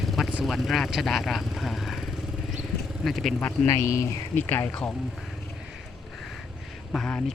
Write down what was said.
วัดสุวรรณราชดาราม น่าจะเป็นวัดในนิกายของ มหานิ